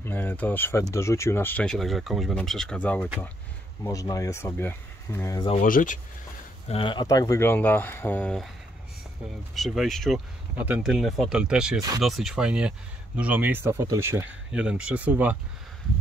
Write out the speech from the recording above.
To Szwed dorzucił na szczęście, także jak komuś będą przeszkadzały, to można je sobie założyć. A tak wygląda przy wejściu. Na ten tylny fotel też jest dosyć fajnie, dużo miejsca, fotel się jeden przesuwa.